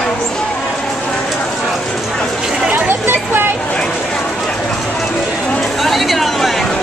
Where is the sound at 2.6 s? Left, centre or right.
Right.